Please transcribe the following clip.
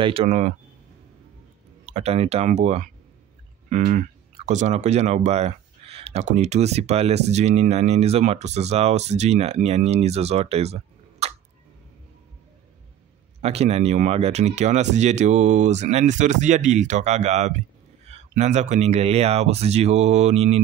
Brighton huyo atanitambua. Cause wanakuja na ubaya na kunitusi pale, sijui nini na nini, hizo matusi zao sijui ni ya nini hizo zote hizo. Aki inaniumaga tu nikiona sijui eti oh, na ni story sijui hadi ilitokaga wapi. Unaanza kuniingilia hapo sijui oh nini.